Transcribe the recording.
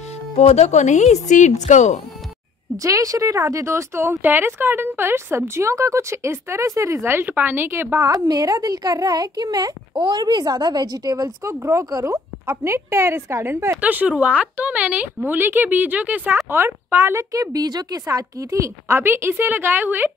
पौधों को नहीं, सीड्स को। जय श्री राधे दोस्तों, टेरेस गार्डन पर सब्जियों का कुछ इस तरह से रिजल्ट पाने के बाद मेरा दिल कर रहा है कि मैं और भी ज्यादा वेजिटेबल्स को ग्रो करूं अपने टेरेस गार्डन पर। तो शुरुआत तो मैंने मूली के बीजों के साथ और पालक के बीजों के साथ की थी। अभी इसे लगाए हुए।